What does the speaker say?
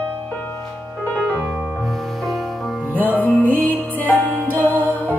Love me tender.